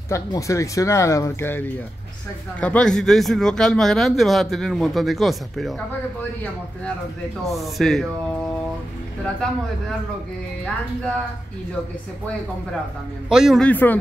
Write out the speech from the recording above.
Está como seleccionada la mercadería. Exactamente. Capaz que si tenés un local más grande vas a tener un montón de cosas, pero... Capaz que podríamos tener de todo, pero tratamos de tener lo que anda y lo que se puede comprar también. Hoy un reel.